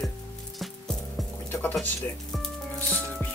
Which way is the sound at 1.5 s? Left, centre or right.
Left.